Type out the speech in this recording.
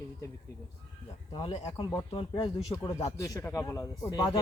কেজিতে বিক্রি করছি। যাক, তাহলে এখন বর্তমান প্রাইস 200 করে যাচ্ছে। 200 টাকা বলা যাচ্ছে। ওই বাজার।